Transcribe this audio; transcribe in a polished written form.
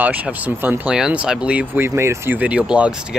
Josh have some fun plans. I believe we've made a few video blogs together.